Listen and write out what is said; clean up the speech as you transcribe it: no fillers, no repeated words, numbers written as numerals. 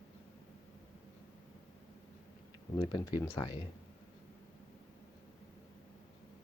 อันนี้เป็นฟิล์มใส